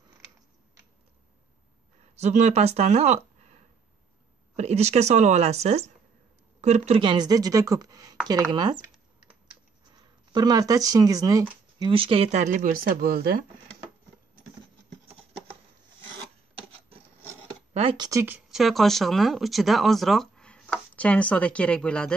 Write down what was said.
Zubnoy pastani bir idishga solib olasiz. Ko'rib turganingizdek juda ko'p kerak emas. Bir marta tishingizni yuvishga yetarli bo'lsa bo'ldi. Va kichik choy qoshig'ini uchida ozroq chayni soda kerak bo'ladi.